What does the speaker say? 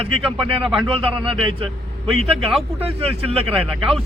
खाजगी कंपन्यांना, भांडवलदारांना द्यायचं. मग इथं गाव कुठं शिल्लक राहिला? गाव.